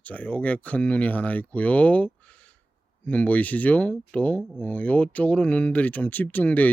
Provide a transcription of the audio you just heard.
자, 요게 큰 눈이 하나 있고요. 눈 보이시죠? 또 요쪽으로 눈들이 좀 집중되어.